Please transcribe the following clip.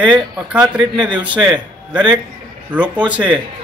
એ અખાત્રીજને દિવસે દરેક લોકો છે.